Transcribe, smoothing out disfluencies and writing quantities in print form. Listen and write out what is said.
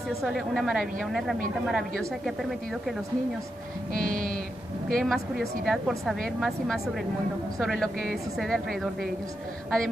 Sole una maravilla, una herramienta maravillosa que ha permitido que los niños creen más curiosidad por saber más y más sobre el mundo, sobre lo que sucede alrededor de ellos. Además,